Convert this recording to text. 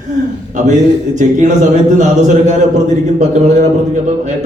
അപ്പൊ ഈ ചെക്ക് ചെയ്യണ സമയത്ത് നാദസ്വരക്കാരപ്പുറത്തിരിക്കും, പക്കമേളക്കാരപ്പുറത്തിരിക്കും. അപ്പൊ.